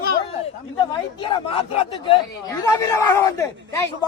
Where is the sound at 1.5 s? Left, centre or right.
Left.